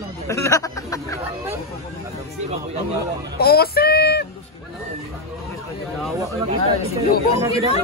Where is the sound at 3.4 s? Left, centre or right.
Left.